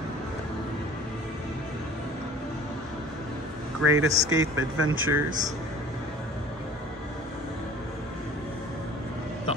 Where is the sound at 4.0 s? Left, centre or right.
Right.